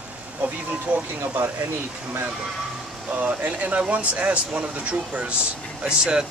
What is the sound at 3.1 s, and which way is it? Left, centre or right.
Speech, right.